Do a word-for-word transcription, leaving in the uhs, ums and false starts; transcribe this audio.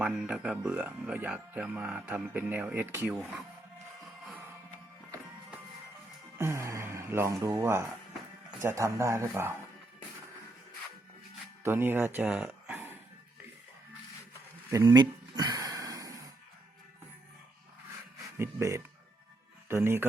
มันแล้วก็เบื่อก็อยากจะมาทำเป็นแนว เอส คิว ลองดูว่า จะทำได้หรือเปล่า ตัวนี้ก็จะ เป็น mid mid bass ตัวนี้ก็